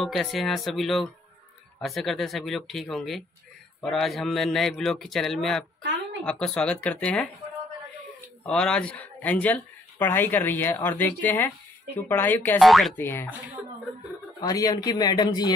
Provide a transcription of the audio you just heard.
कैसे हैं सभी लोग? आशा करते हैं सभी लोग ठीक होंगे। और आज हम नए ब्लॉग के चैनल में आपका स्वागत करते हैं। और आज एंजल पढ़ाई कर रही है और देखते हैं कि वो पढ़ाई कैसे करती हैं। और ये उनकी मैडम जी।